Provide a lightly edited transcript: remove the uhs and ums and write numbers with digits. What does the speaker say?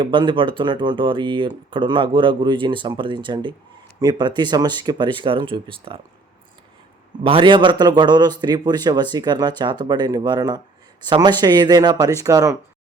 ఇబ్బంది పడుతున్నటువంటి వారు ఇక్కడున్న అఘోరా గురూజీని సంప్రదించండి. మీ ప్రతి సమస్యకి పరిష్కారం చూపిస్తారు. భార్యాభర్తల గొడవలు, స్త్రీ పురుష వశీకరణ, చేతబడే నివారణ, సమస్య ఏదైనా పరిష్కారం.